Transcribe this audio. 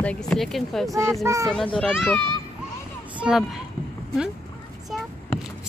Лекин пойафзоли зимистона дорад бо. Лаб.